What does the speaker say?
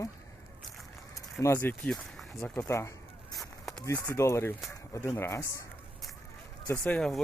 У нас є кіт за кота 200 доларів один раз. Це все я говорю.